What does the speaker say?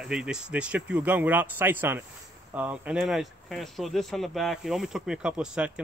They shipped you a gun without sights on it. And then I kind of showed this on the back. It only took me a couple of seconds.